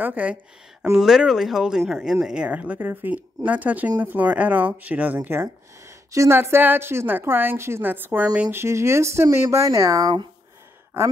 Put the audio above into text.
Okay. I'm literally holding her in the air. Look at her feet, not touching the floor at all. She doesn't care. She's not sad. She's not crying. She's not squirming. She's used to me by now. I'm